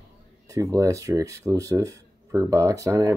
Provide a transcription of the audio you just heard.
Two blaster exclusive per box on